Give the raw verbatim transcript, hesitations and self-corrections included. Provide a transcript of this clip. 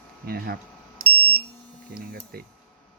นี่นะครับ ทีนึงก็ติด